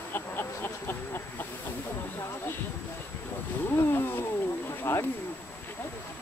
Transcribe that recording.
Bange.